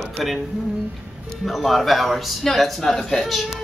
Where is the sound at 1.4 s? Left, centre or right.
Centre.